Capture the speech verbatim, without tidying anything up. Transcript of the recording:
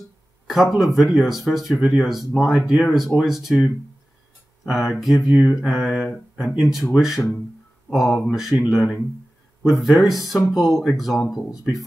Couple of videos, first few videos, my idea is always to uh, give you a, an intuition of machine learning with very simple examples before.